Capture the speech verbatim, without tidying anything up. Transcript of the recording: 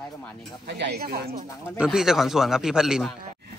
ประมาณนี้ครับ ถ้าใหญ่เกิน รุ่นพี่เจ้าของสวนครับพี่พัชริน